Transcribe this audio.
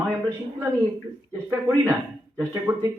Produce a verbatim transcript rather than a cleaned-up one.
হয় আমরা শিখলামই, একটু চেষ্টা করি না, চেষ্টা করতে।